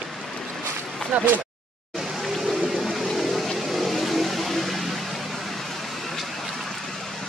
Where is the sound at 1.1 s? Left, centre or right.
Right.